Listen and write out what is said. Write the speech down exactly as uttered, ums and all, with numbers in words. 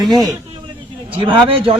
ভেঙে যেভাবে জল।